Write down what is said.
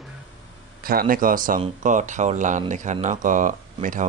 ၶႃႈ ၼႆႉၵေႃႈ သွင်ၵေႃႉထဝ်ႈလၢၼ်ၼႆၶႃႈၼေႃႈ။ ၵေႃႈ မႄႈထဝ်ႈ